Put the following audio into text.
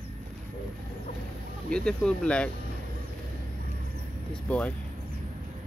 Beautiful black. This boy.